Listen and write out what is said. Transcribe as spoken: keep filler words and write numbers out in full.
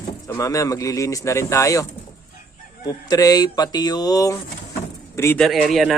So mamaya maglilinis na rin tayo. Poop tray, pati yung breeder area na.